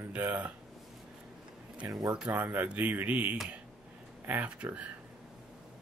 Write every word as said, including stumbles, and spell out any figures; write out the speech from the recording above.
uh, and work on the D V D after.